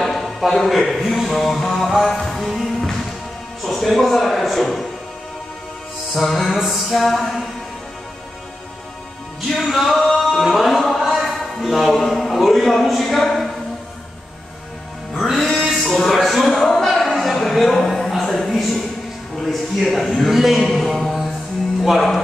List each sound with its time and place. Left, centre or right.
0.0 s speech: centre
3.6 s music: centre
6.1 s music: centre
9.6 s music: centre
11.1 s a sound: centre
15.1 s music: centre
15.6 s a sound: centre
19.5 s a man's voice: centre
21.8 s music: centre